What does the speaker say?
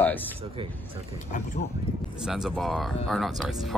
It's okay. It's okay. Zanzibar. Or not, sorry,